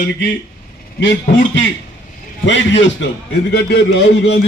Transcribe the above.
నేను పూర్తి ఫైట్ చేస్తాను. ఎందుకంటే రాహుల్ గాంధీ.